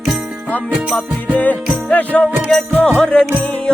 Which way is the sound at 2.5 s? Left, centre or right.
Centre.